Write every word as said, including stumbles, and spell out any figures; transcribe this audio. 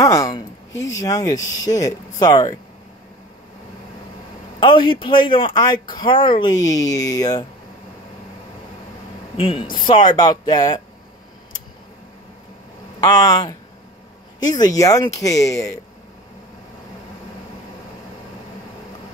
Young. He's young as shit. Sorry. Oh, he played on iCarly. Mm, sorry about that. Uh, he's a young kid.